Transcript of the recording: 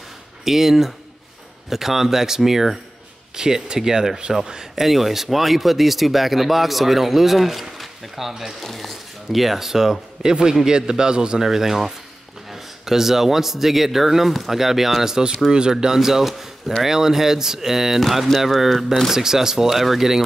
in the convex mirror kit together. So anyways, why don't you put these two back in the box so we don't lose them? The convex mirror. So. Yeah, so if we can get the bezels and everything off. Because once they get dirt in them, I got to be honest, those screws are donezo. They're Allen heads, and I've never been successful ever getting them.